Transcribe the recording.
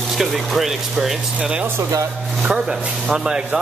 It's going to be a great experience. And I also got carbon on my exhaust.